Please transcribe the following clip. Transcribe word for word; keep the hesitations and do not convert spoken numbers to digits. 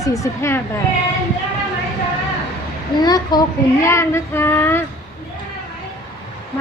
สี่สิบห้า บาท เนื้อโคขุนย่างนะคะ